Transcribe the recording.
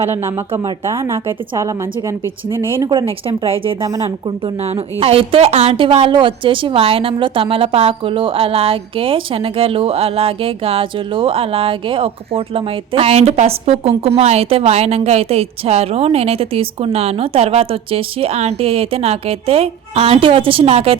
వాళ్ళ నమ్మకం అట. నాకైతే చాలా మంచిగా అనిపించింది. నేను కూడా next time try చేద్దామని అనుకుంటున్నాను. అయితే ఆంటీ వాళ్ళు వచ్చేసి వాయనంలో తమలపాకులు, అలాగే శనగలు, అలాగే గాజులు, అలాగే ఒక పోట్లం అయితే అండ్ పసుపు కుంకుమ అయితే వాయనంగా అయితే ఇచ్చారు. నేనైతే తీసుకున్నాను. తర్వాత వచ్చేసి ఆంటీ అయితే నాకైతే ఆంటీ వచ్చేసి నాకైతే.